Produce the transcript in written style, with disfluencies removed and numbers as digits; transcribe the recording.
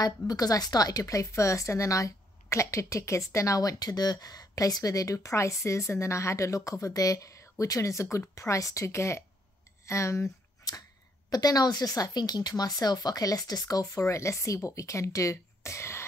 Because I started to play first and then I collected tickets. Then I went to the place where they do prices and then I had a look over there, which one is a good price to get. But then I was just like thinking to myself, okay, let's just go for it. Let's see what we can do.